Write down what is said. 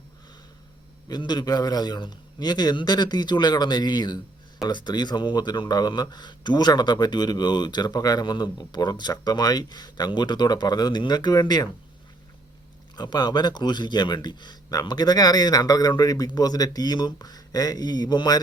എന്തൊരു വേവലാതിയാണെന്ന്. നീയൊക്കെ എന്തൊരു തീച്ചുള്ളേ കിടന്ന് എഴുതിയത്? ഉള്ള സ്ത്രീ സമൂഹത്തിനുണ്ടാകുന്ന ചൂഷണത്തെപ്പറ്റി ഒരു ചെറുപ്പക്കാരൻ വന്ന് പുറത്ത് ശക്തമായി ചങ്കൂറ്റത്തോടെ പറഞ്ഞത് നിങ്ങൾക്ക് വേണ്ടിയാണ്. അപ്പോൾ അവനെ ക്രൂശിക്കാൻ വേണ്ടി നമുക്കിതൊക്കെ അറിയാം. അണ്ടർഗ്രൗണ്ട് വഴി ബിഗ് ബോസിന്റെ ടീമും ഈ ഇവന്മാർ.